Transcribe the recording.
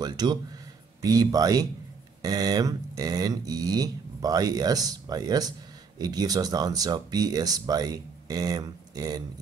Equal to P by M N E by S. It gives us the answer PS by M N.